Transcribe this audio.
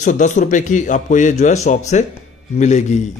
110 रुपए की आपको ये जो है शॉप से मिलेगी।